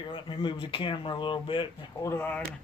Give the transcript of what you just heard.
Let me move the camera a little bit. Hold on.